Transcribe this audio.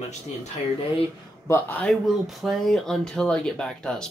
Much the entire day, but I will play until I get back to.